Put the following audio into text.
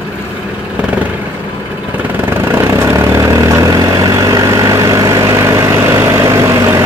(no speech)